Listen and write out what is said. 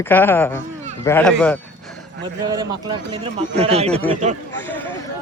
ಬೇಡ. ಮದ್ವೆ ಮಕ್ಳು ಹಾಕ್ಲಿ ಅಂದ್ರೆ ಮಕ್ಕಳ.